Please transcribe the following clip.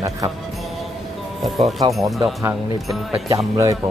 นะครับ แล้วก็ข้าวหอมดอกหังนี่เป็นประจำเลยผม